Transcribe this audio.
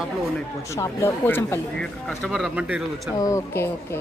షాప్లో ఉన్నాయి. షాప్లో పోచంపల్లి. కస్టమర్ రమ్మంటే ఈరోజు వచ్చాను. ఓకే.